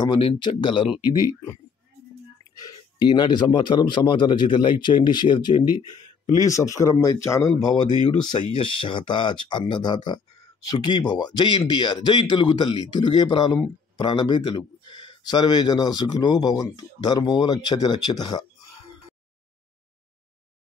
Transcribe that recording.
గమనించగలరు. ఇది ఈనాటి సమాచారం. సమాచారం చేతి లైక్ చేయండి, షేర్ చేయండి. Please subscribe my channel. భవదీయుడు Syed Shahtaj, అన్నదాత సుఖీ భవ. జై ఎన్టీఆర్, జై తెలుగు తల్లి. తెలుగే ప్రాణం, ప్రాణమే తెలుగు. సర్వే జన సుఖినో భవంతు. ధర్మో రక్షతి రక్షితః.